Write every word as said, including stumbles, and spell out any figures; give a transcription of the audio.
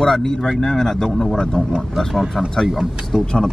What I need right now, and I don't know what I don't want. That's what I'm trying to tell you. I'm still trying to.